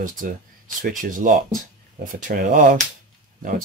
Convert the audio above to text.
the switch is locked. But if I turn it off, now it's